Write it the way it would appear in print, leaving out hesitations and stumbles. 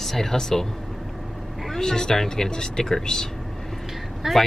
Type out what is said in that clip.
Side hustle. She's starting to get into stickers.